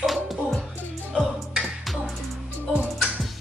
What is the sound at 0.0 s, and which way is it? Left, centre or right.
Music, centre.